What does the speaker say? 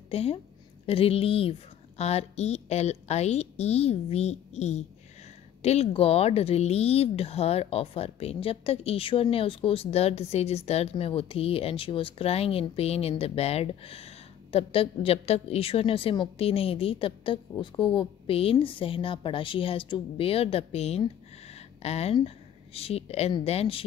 हैं relieve, RELIEVE, till God relieved her of her pain. जब तक ईश्वर ने उसको उस दर्द से, जिस दर्द में वो थी, and she was crying in pain in the bed, तब तक, जब तक ईश्वर ने उसे मुक्ति नहीं दी तब तक उसको वो पेन सहना पड़ा। She has to bear the pain and then she